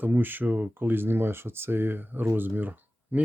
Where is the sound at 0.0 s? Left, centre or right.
Right.